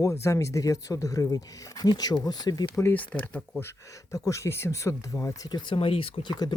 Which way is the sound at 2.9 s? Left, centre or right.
Centre.